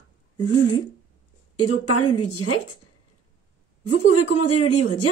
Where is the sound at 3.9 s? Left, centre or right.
Left.